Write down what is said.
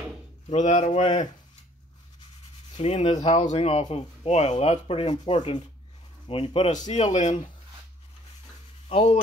Throw that away. Clean this housing off of oil. That's pretty important. When you put a seal in, always.